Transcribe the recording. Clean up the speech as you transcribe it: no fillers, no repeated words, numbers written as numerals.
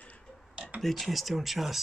Deci este un ceas.